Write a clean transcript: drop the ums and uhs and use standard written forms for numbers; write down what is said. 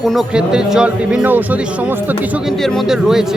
পুণ্যক্ষেত্রের জল, বিভিন্ন ঔষধির সমস্ত কিছু কিন্তু এর মধ্যে রয়েছে।